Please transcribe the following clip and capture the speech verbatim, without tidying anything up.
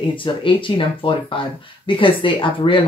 Ages of eighteen and forty-five, because they have realized.